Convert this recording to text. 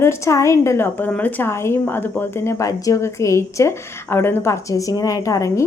ഒരു ചായ ഉണ്ടല്ലോ, അപ്പോൾ നമ്മൾ ചായയും അതുപോലെ തന്നെ ബജ്ജിയൊക്കെ കഴിച്ച് അവിടെ ഒന്ന് പർച്ചേസിങ്ങിനായിട്ട് ഇറങ്ങി.